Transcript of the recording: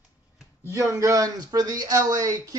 Young Guns for the LA Kings.